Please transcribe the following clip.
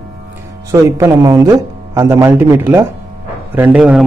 so இப்போ நம்ம வந்து அந்த மல்டிமீட்டரில் ரெண்டையும் வந்து